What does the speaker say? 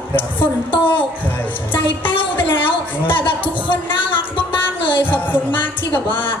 ครับ ฝนตก ใช่ใช่ ใจแป้วไปแล้ว แต่แบบทุกคนน่ารักมากๆเลย ขอบคุณมากที่แบบว่า